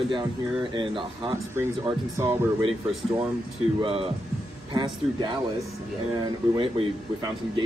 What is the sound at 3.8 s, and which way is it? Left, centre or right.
Speech, right.